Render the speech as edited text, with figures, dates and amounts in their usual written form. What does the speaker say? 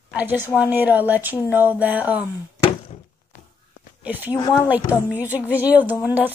I just wanted to let you know that if you want like the music video, the one that's